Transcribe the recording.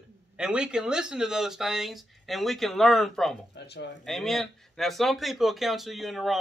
And we can listen to those things and we can learn from them. That's right. Amen. Now, some people counsel you in the wrong.